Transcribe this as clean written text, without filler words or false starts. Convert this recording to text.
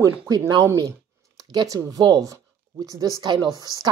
Will Queen Naomi get involved with this kind of